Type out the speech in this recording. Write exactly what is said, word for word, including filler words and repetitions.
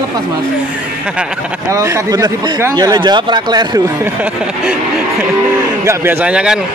Lepas, Mas. Kalau tadinya dipegang ya le jawab ra kleru. Enggak, biasanya kan.